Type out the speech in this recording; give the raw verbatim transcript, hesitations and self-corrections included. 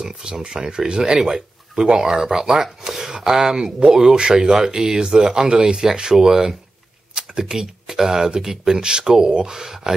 For some strange reason. Anyway, we won't worry about that. Um, what we will show you though is that underneath the actual uh, the Geek uh, the Geekbench score, uh,